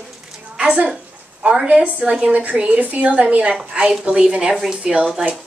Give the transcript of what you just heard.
As an artist, like in the creative field, I mean, I believe in every field, like